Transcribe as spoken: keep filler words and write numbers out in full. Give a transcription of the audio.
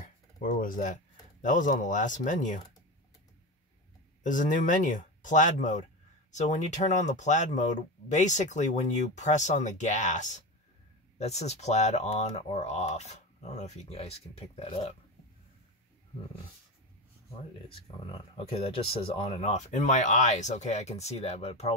Where was that? That was on the last menu. There's a new menu, plaid mode. So when you turn on the plaid mode, basically when you press on the gas, that says plaid on or off. I don't know if you guys can pick that up. Hmm. What is going on? Okay, that just says on and off. In my eyes, okay, I can see that, but probably